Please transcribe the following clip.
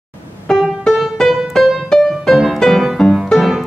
(no speech)